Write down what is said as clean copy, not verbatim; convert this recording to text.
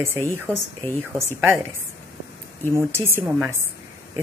E hijos e hijos y padres. Y muchísimo más.